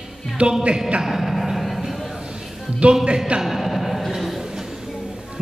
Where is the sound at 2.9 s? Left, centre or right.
Right.